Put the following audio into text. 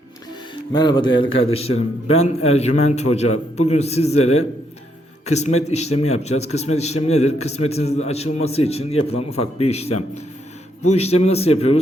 Merhaba değerli kardeşlerim. Ben Ercüment Hoca. Bugün sizlere kısmet işlemi yapacağız. Kısmet işlemi nedir? Kısmetinizin açılması için yapılan ufak bir işlem. Bu işlemi nasıl yapıyoruz?